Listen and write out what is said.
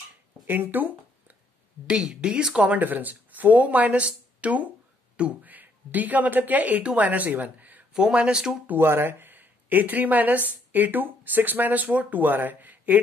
Into D. D is common difference. 4 minus 2 2. D का मतलब क्या है? A2 minus A1. 4 minus 2 2 आ रहा है। A3 minus A2 6 minus 4 2 आ रहा है।